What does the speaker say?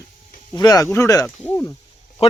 উপরে রাখ, উপরে উঠে রাখ। ও না।